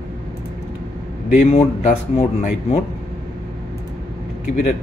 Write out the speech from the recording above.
Day mode, dusk mode, night mode. Keep it at